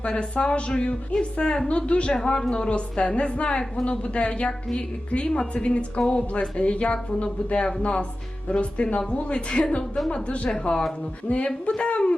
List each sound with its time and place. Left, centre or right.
0.0 s a woman's voice: left
2.1 s a woman's voice: centre